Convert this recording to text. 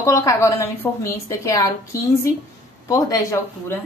Vou colocar agora na minha forminha, esse daqui é aro 15 por 10 de altura.